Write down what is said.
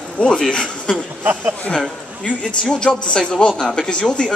All of you. You know, it's your job to save the world now, because you're the